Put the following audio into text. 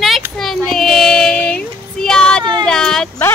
Next Sunday. See ya till that. Bye.